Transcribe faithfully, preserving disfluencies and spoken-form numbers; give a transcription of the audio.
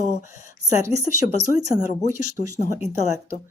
Сервісів, що базуються на роботі штучного інтелекту.